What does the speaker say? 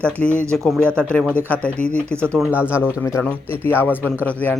त्यातली जे कोंबडी आता ट्रेमध्ये खात आहे ती तिचं तोंड लाल झालं होतं मित्रांनो, ती आवाज बंद करत होती. आणि.